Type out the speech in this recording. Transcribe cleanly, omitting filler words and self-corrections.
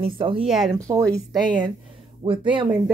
So he had employees staying with them, and